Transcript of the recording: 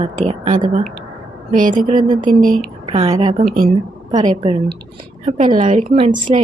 അഥവാ വേദഗ്രന്ഥത്തിന്റെ പ്രാരംഭം എന്ന് പറയപ്പെടുന്നു. അപ്പോൾ എല്ലാവർക്കും മനസ്സിലായി.